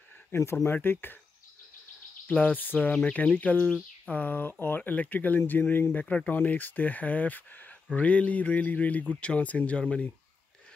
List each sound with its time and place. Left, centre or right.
0.3 s speech: left
2.2 s speech: left